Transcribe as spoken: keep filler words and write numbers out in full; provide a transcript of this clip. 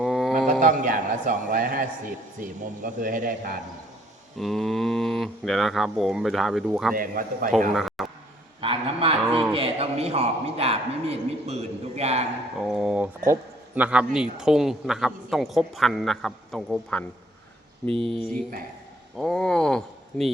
มันก็ต้องอย่างละสองร้อยห้าสิบสี่มุมก็คือให้ได้พัน อืมเดี๋ยวนะครับผมไปพาไปดูครับ แดงวัดตุไป ธงนะครับ ทางน้ำมัน อ๋อ ที่แก่ต้องมีหอกมีดาบมีมีดมีปืนทุกอย่าง อ๋อครบนะครับ นี่ธงนะครับ ต้องครบพันนะครับ ต้องครบพัน มี สี่แปด โอ้นี่